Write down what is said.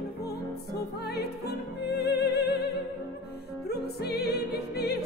Wohnt so weit von mir, drum sehn ich mich.